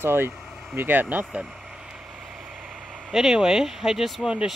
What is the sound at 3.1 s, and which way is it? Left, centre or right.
Speech, centre.